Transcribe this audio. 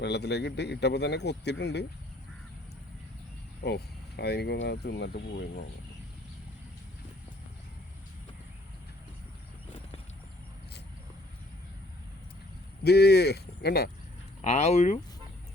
വെള്ളത്തിലേക്ക് ഇട്ടപ്പോൾ തന്നെ കൊത്തിയിട്ടുണ്ട്. ഓ, അതെനിക്കൊന്ന് അത് തിന്നിട്ട് പോയെന്ന് തോന്നുന്നു. ഇത് കണ്ട ആ ഒരു